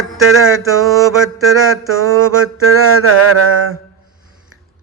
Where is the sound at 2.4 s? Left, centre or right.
Right.